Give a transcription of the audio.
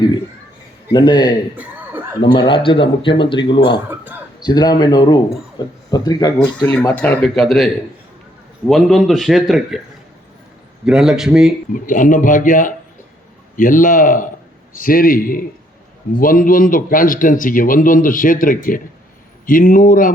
ನಿನ್ನೆ ನಮ್ಮ ರಾಜ್ಯದ ಮುಖ್ಯಮಂತ್ರಿಗಳು ಸಿದ್ದರಾಮಯ್ಯನವರು ಪತ್ರಿಕಾಗೋಷ್ಠಿಯಲ್ಲಿ ಮಾತನಾಡಬೇಕಾದ್ರೆ, ಒಂದೊಂದು ಕ್ಷೇತ್ರಕ್ಕೆ ಗೃಹಲಕ್ಷ್ಮಿ, ಅನ್ನಭಾಗ್ಯ ಎಲ್ಲ ಸೇರಿ ಒಂದೊಂದು ಕಾನ್ಸ್ಟಿಟ್ಯೂನ್ಸಿಗೆ, ಒಂದೊಂದು ಕ್ಷೇತ್ರಕ್ಕೆ 200.